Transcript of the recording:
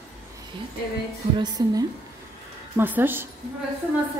Evet. Burası ne? Masaj. Burası masaj.